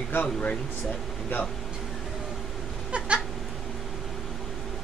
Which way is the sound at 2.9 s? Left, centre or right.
Right.